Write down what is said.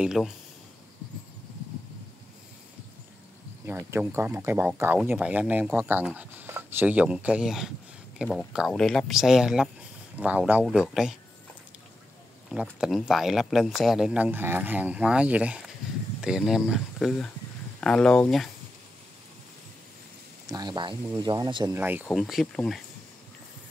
Luôn. Rồi chung có một cái bộ cẩu như vậy, anh em có cần sử dụng cái bộ cẩu để lắp xe, lắp vào đâu được đây, lắp tĩnh tại, lắp lên xe để nâng hạ hàng hóa gì đây thì anh em cứ alo nhé. Này bãi mưa gió nó sình lầy khủng khiếp luôn này.